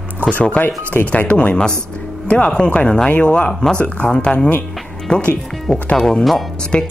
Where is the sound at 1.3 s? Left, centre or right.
Left.